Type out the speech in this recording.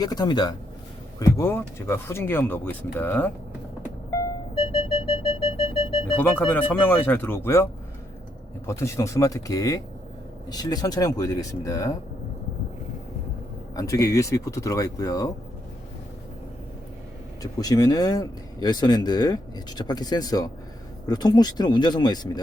깨끗합니다. 그리고 제가 후진기 한번 넣어보겠습니다. 네, 후방 카메라 선명하게 잘 들어오고요. 버튼 시동 스마트 키, 실내 천천히 한번 보여드리겠습니다. 안쪽에 USB 포트 들어가 있고요. 보시면은 열선 핸들, 주차 파킹 센서, 그리고 통풍 시트는 운전석만 있습니다.